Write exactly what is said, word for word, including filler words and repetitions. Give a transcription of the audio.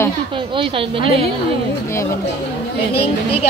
Oh, iya, sayur bening. Iya, bening. Bening tiga.